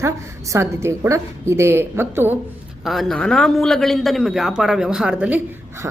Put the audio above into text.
ಸಾಧ್ಯತೆ ಕೂಡ ಇದೆ. ಮತ್ತು ನಾನಾ ಮೂಲಗಳಿಂದ ನಿಮ್ಮ ವ್ಯಾಪಾರ ವ್ಯವಹಾರದಲ್ಲಿ.